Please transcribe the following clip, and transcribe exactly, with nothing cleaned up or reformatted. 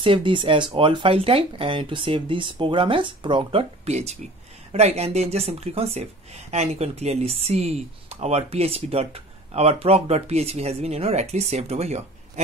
Save this as all file type and to save this program as prog dot P H P, right? And then just simply click on save, and you can clearly see our P H P dot our prog dot P H P has been you know rightly saved over here.